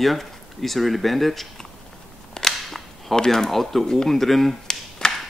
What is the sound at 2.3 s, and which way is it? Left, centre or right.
Cap gun, centre.